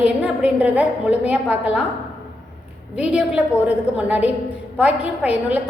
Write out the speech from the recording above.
என்ன அப்படின்றத முழுமையாக பார்க்கலாம். வீடியோக்குள்ளே போகிறதுக்கு முன்னாடி பாக்கியம் பயனுள்ள